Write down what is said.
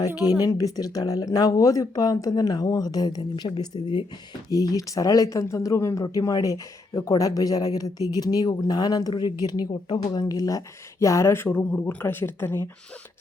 ಆಕೆ ಏನೇನು ಬೀಸ್ತಿರ್ತಾಳಲ್ಲ. ನಾವು ಹೋದ್ವಿಪ್ಪ ಅಂತಂದ್ರೆ ನಾವು 15 ನಿಮಿಷ ಬೀಸ್ತಿದ್ವಿ. ಈಗ ಇಷ್ಟು ಸರಳ ಐತಂತಂದ್ರು ಒಮ್ಮೊಮ್ಮೆ ರೊಟ್ಟಿ ಮಾಡಿ ಕೊಡಕ್ಕೆ ಬೇಜಾರಾಗಿರ್ತೈತಿ. ಗಿರ್ನಿಗೆ ಹೋಗಿ ನಾನಂತೂ ರೀ ಗಿರ್ನಿಗೆ ಒಟ್ಟು ಹೋಗಂಗಿಲ್ಲ. ಯಾರೋ ಶೋರೂಮ್ ಹುಡುಗರು ಕಳ್ಸಿರ್ತಾನೆ.